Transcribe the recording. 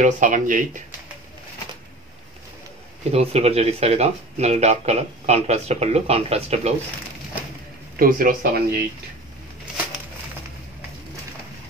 078. இதுவும் சில்வர் ஜெரி சாரி தான். நல்ல dark colour, contrast பல்லு, contrast blouse. 2078.